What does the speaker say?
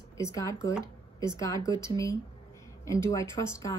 Is God good? Is God good to me? And do I trust God?